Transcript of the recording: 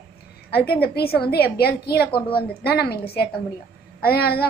அதுக்கு இந்த பீஸை வந்து எப்படியாவது கீழே கொண்டு வந்துட்டு தான் நம்ம இங்கே சேர்த்த முடியும். அதனால தான்.